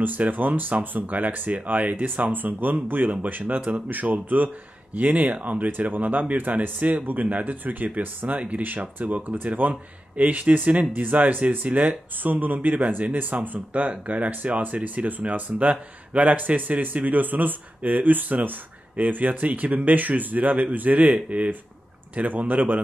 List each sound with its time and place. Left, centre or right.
0.0 s speech: right
8.4 s speech: right
8.6 s speech: right